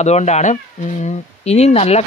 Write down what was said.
അതുകൊണ്ടാണ്. ഇനി നല്ല